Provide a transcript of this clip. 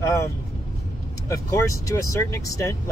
Of course, to a certain extent,